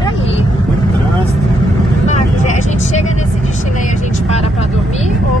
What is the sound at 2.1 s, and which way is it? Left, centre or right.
Speech, left.